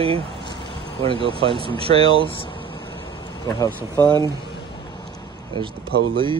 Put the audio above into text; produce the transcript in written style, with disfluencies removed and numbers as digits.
We're gonna go find some trails, go have some fun. There's the police.